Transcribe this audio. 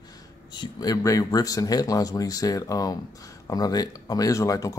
It made riffs and headlines when he said, I'm an Israelite, don't call.